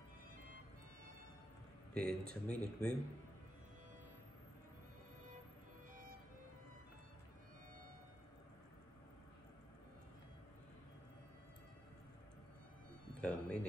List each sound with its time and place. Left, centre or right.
2.0 s speech: centre
13.2 s music: centre